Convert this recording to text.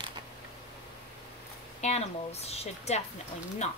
Animals should definitely not